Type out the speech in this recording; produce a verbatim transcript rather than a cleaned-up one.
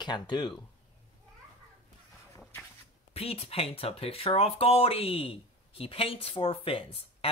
Can do. Pete paints a picture of Goldie. He paints for fins.